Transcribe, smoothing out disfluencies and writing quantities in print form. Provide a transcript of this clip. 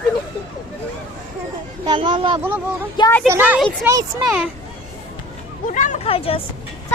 Ben vallahi bunu buldum. Ya hadi kay. Sena itme itme. Buradan mı kayacağız?